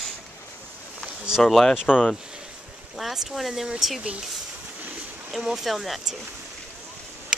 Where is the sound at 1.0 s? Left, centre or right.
Right.